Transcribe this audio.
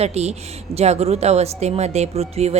साठी जागृत अवस्थेमध्ये पृथ्वीवर.